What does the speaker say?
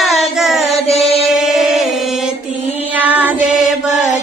लगदे, धियां दे।